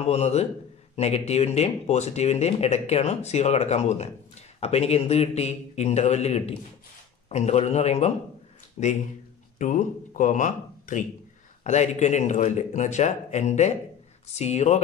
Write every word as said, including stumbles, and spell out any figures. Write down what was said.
പോകുന്നത് നെഗറ്റീവിന്റെയും പോസിറ്റീവിന്റെയും ഇടയ്ക്കാണ് സീറോ കിടക്കാൻ പോകുന്നത്. അപ്പോൾ എനിക്ക് എന്ത് കിട്ടി? ഇന്റർവെല്ല് കിട്ടി. ഇന്റർവെൽ എന്ന് പറയുമ്പം the two comma three, അതായിരിക്കും എന്റെ ഇന്റർവെല്ല്. എന്ന് വെച്ചാൽ എന്റെ സീറോ.